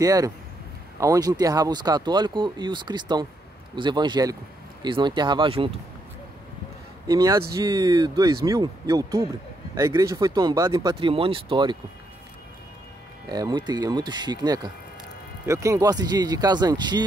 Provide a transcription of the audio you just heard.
Onde enterrava os católicos e os cristãos, os evangélicos. Eles não enterravam junto. Em meados de 2000, em outubro, a igreja foi tombada em patrimônio histórico. É muito chique, né, cara? Eu quem gosta de casa antiga.